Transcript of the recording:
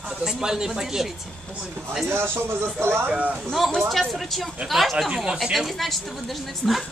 Это спальный Вот пакет. Держите. А я что, мы за столом? Но мы сейчас вручим каждому. Это не значит, что вы должны встать.